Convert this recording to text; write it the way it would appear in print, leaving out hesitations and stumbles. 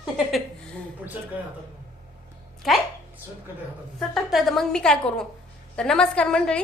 काय? सटकतंय तर मग मी काय करू? तर नमस्कार मंडळी.